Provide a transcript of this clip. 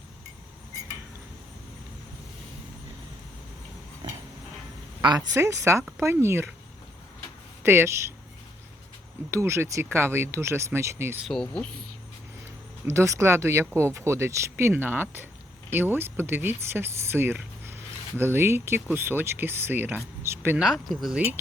А це сак панір. Теж дуже цікавий, дуже смачний соус, до складу якого входить шпінат. І ось подивіться сир. Великі кусочки сира. Шпинат і великі.